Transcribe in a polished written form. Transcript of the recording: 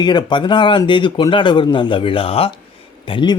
வருகிற 16ஆம் தேதி கொண்டாடவிருந்த அந்த விழா தள்ளி.